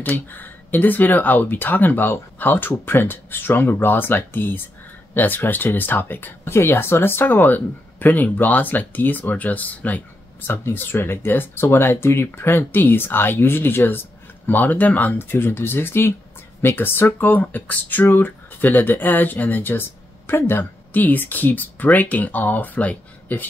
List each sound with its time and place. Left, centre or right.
0.1 s speech: left